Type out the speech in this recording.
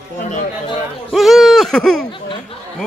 Woohoo!